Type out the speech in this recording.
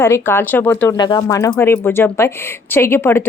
కాల్చబోతుండగా మనోహరి భుజంపై చెయ్యి పడుతుంది.